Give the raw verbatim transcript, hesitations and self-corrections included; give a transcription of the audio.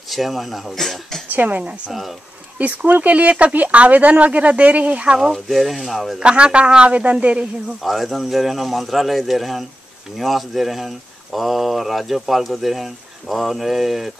छः महीना हो गया। छः महीना से। हाँ। स्कूल के लिए कभी आवेदन वगैरह दे रहे हैं वो? हाँ, दे रहे हैं ना आवेदन। कहाँ कहाँ आवेदन दे रहे हो? आवेदन दे रहे हैं, मंत्रालय दे रहे हैं, निवास दे रहे हैं और राज्यपाल को दे रहे हैं और।